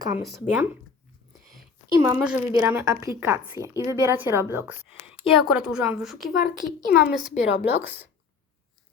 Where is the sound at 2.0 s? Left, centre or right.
Centre.